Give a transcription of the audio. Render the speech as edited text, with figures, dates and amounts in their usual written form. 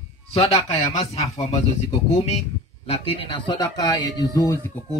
Sadaka ya mashafu ambazo ziko 10, lakini na sadaka ya juzuu ziko 10.